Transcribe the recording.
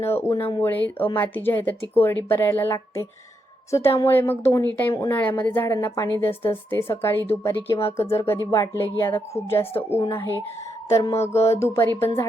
उन्हामुळे माती जी आहे तर ती कोरडी पडायला लागते. सो त्यामुळे मग दोन्ही टाईम उन्हाळ्यामध्ये झाडांना पाणी देत असते, सकाळी, दुपारी किंवा जर कधी वाटले की आता खूप जास्त ऊन आहे तर मग दुपारी पण झाड.